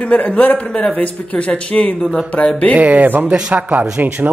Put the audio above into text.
Não era a primeira vez, porque eu já tinha ido na praia bem. É, vamos deixar claro, gente, não.